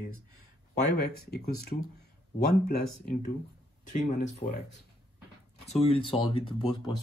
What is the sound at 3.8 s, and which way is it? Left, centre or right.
Speech, left.